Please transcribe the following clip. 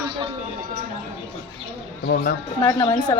તમારું નામ? મારું નામ હંસા.